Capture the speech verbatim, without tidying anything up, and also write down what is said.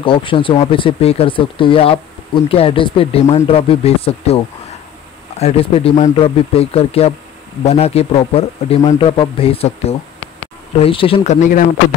Option है, वहाँ पे से पे कर सकते हो, या आप उनके एड्रेस पे डिमांड ड्राफ्ट भी भेज सकते हो। एड्रेस पे डिमांड ड्राफ्ट भी पे करके आप बना के proper demand draft आप भेज सकते हो। रजिस्ट्रेशन करने के टाइम आपको।